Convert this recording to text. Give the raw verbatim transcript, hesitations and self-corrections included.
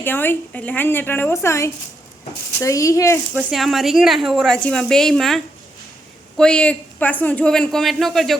ગયા હોય એટલે હાંજના ટાણે ઓછા હોય. તો એ હે. પછી આમાં રીંગણા હે ઓરાજીમાં બેયમાં. કોઈ એક પાછું જોવે ને કોમેન્ટ ન કરજો.